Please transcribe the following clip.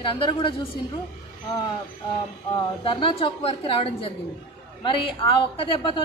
మీరందరూ కూడా చూసిండ్రు, ధర్నా చౌక్ వరకు రావడం జరిగింది. మరి ఆ ఒక్క దెబ్బతో.